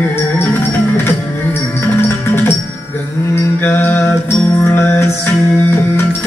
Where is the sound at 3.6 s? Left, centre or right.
Left.